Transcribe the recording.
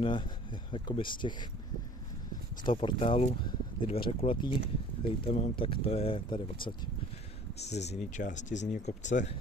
Jakoby z toho portálu, ty dveře kulatý, který tam mám, tak to je tady odsaď z jiné části, z jiné kopce.